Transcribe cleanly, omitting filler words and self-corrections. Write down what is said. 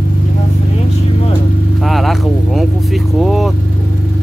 E na frente, mano. Caraca, o ronco ficou.